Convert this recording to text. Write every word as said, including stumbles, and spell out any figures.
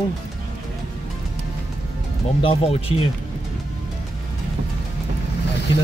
Vamos dar uma voltinha aqui na